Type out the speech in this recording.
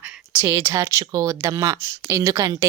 చేజార్చుకోవద్దమ్మా. ఎందుకంటే.